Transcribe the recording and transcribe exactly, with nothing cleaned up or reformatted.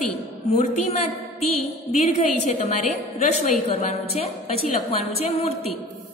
મૂર્તિમાં તી દીર્ઘ ઈ છે, તમારે રસ્વઈ કરવાનું છે, પછી લખવાનું છે મૂર્તિ.